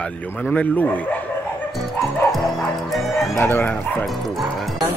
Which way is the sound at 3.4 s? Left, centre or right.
Left.